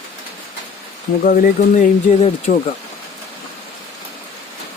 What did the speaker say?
നമുക്കതിലേക്കൊന്ന് aim ചെയ്ത് അടിച്ചു നോക്കാം.